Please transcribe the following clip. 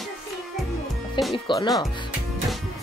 I think we've got enough.